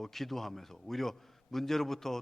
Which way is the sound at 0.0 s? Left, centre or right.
Centre.